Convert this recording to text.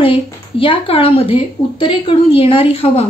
या काळामध्ये उत्तरेकडून येणारी हवा.